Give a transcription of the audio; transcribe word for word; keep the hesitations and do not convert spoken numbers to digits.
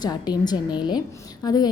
Start ചെയ്യും ചെന്നൈയിലെ. അത്.